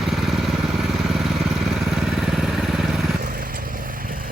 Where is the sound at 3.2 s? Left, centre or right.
Right.